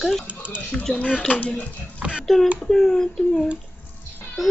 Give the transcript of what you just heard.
Can ortaya gidelim.